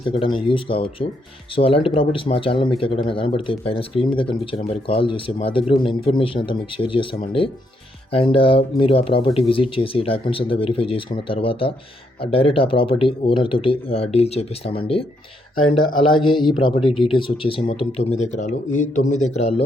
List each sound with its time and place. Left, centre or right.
0.1 s speech: centre
16.0 s speech: centre